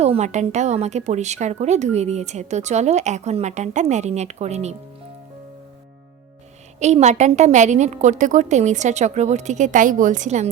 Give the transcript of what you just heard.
ও মাটনটাও আমাকে পরিষ্কার করে ধুয়ে দিয়েছে। তো চলো এখন মাটনটা ম্যারিনেট করে নিই। এই মাটনটা ম্যারিনেট করতে করতে মিস্টার চক্রবর্তীকে তাই বলছিলাম।